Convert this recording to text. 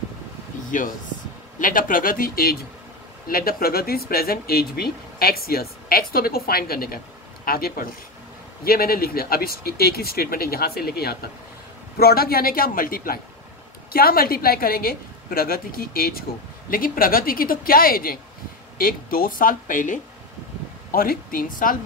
Years. Let the Pragati age, let the Pragati's present age be x years. X तो मेरे को find करने का है, आगे पढ़ो, ये मैंने लिख लिया। अभी एक ही स्टेटमेंट है यहां से लेके यहां तक। प्रोडक्ट यानी क्या? मल्टीप्लाई। क्या मल्टीप्लाई करेंगे? प्रगति की एज को। लेकिन प्रगति की तो क्या एज है? एक 2 साल पहले और एक 3 साल।